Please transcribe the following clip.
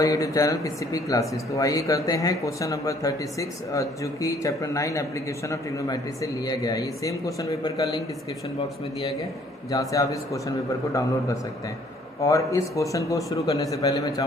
YouTube channel PCP classes. तो आइए करते हैं क्वेश्चन नंबर 36 जो कि chapter 9 application of trigonometry से लिया गया है। ये same question paper का link description box में दिया गया है, जहां से आप इस क्वेश्चन पेपर को डाउनलोड कर सकते हैं। और इस क्वेश्चन को शुरू करने से पहले मैं चाहूँगा।